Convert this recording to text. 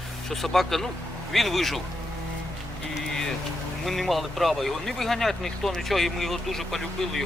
Що собака, ну, він вижив. І ми не мали права його не виганяти, ніхто, нічого, і ми його дуже полюбили.